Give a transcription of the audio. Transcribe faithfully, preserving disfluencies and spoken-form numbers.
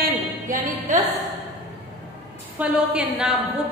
यानी दस फलों के नाम वो।